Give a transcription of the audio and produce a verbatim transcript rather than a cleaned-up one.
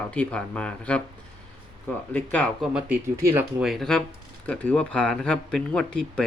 ที่ผ่านมานะครับ ก็เลขเก้าก็มาติดอยู่ที่หลักหน่วยนะครับ ก็ถือว่าผ่านนะครับ เป็นงวดที่